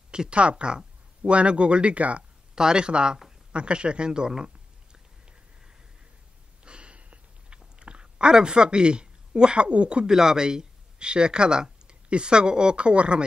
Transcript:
Kitaabka, waana gogoldhigga taariikhda aan ka sheekayn doono. Carab Faqiih waxa uu ku bilaabay sheekada isaga oo ka warramaya.